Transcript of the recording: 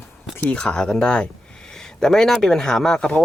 ที่ขากันได้ แต่ไม่น่าเป็นปัญหามากครับเพราะ